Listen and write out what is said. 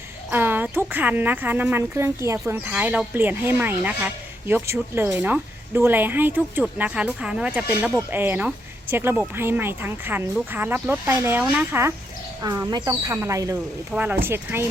ทุกคันนะคะ น้ำมันเครื่องเกียร์เฟืองท้ายเราเปลี่ยนให้ใหม่นะคะ ยกชุดเลยเนาะดูแลให้ทุกจุดนะคะ ลูกค้าไม่ว่าจะเป็นระบบแอร์เนาะเช็คระบบให้ใหม่ทั้งคัน ลูกค้ารับรถไปแล้วนะคะ ไม่ต้องทำอะไรเลย เพราะว่าเราเช็คให้